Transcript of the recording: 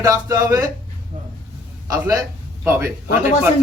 আসতে হবে, আসলে পাবে। কত পার্সেন্ট?